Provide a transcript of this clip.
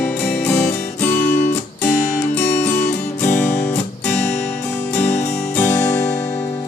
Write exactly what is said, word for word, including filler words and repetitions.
(no speech)